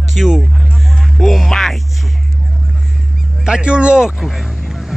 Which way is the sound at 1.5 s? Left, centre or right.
Centre.